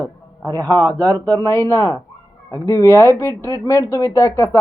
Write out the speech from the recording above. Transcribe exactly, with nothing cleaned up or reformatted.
अरे हा आजार तर नाही ना? अगदी V I P treatment तुम्ही त्या कसा.